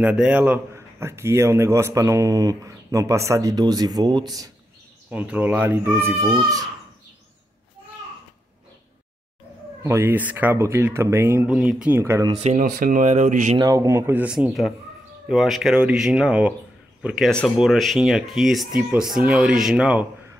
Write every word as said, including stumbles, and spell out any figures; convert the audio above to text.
Dela. Aqui é um negócio para não, não passar de doze volts, controlar ali doze volts. Olha esse cabo aqui, ele tá bem bonitinho, cara. Não sei não se ele não era original, alguma coisa assim, tá? Eu acho que era original, ó. Porque essa borrachinha aqui, esse tipo assim, é original.